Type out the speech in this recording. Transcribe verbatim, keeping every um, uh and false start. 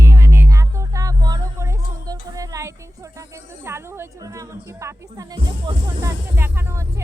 মানে এতটা বড় করে সুন্দর করে লাইটিং শোটা কিন্তু চালু হয়েছিল না, এমনকি পাকিস্তানের যে পোর্শনটা আজকে দেখানো হচ্ছে।